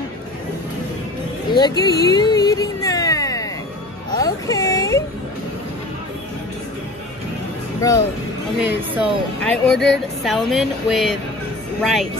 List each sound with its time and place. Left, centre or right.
1.5 s a sound: centre
7.8 s speech: centre
8.5 s speech: centre